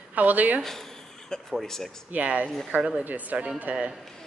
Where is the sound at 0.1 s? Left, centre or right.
Right.